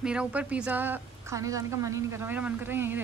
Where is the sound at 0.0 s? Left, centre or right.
Centre.